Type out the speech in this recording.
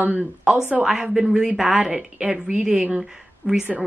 Also, I have been really bad at reading recent